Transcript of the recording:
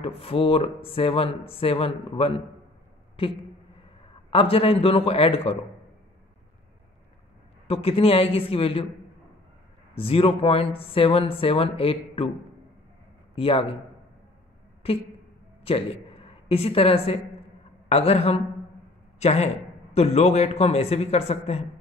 0.4771, ठीक। अब जरा इन दोनों को ऐड करो तो कितनी आएगी इसकी वैल्यू, 0.7782, ये आ गई, ठीक। चलिए इसी तरह से अगर हम चाहें तो log 8 को हम ऐसे भी कर सकते हैं।